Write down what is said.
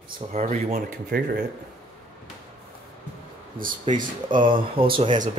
So however you want to configure it. The space also has a